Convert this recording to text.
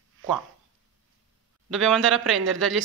Qua. Dobbiamo andare a prendere dagli